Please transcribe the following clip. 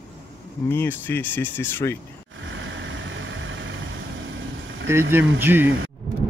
New C63. AMG.